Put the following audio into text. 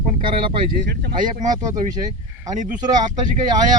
आपण करायला पाहिजे, हा एक महत्त्वाचा विषय. आणि दुसरं, आता जी काही आळ्या.